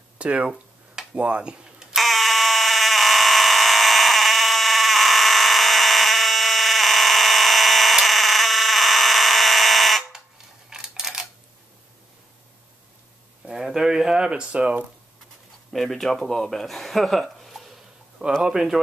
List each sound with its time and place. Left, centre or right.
0.2 s speech: right
0.5 s a sound: centre
2.0 s fire alarm: centre
10.7 s a sound: centre
13.5 s speech: centre
15.7 s speech: centre